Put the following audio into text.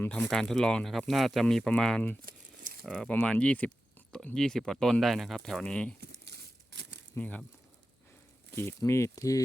ทำการทดลองนะครับ น่าจะมีประมาณ20กว่าต้นได้นะครับ แถวนี้ นี่ครับ กรีดมีดที่